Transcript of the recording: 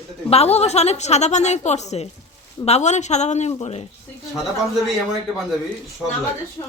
বাবু অবশ্য অনেক সাদা পাঞ্জাবি পরছে, বাবু অনেক সাদা পাঞ্জাবি পরে। সাদা পাঞ্জাবি এমন একটা পাঞ্জাবি সব লাগে।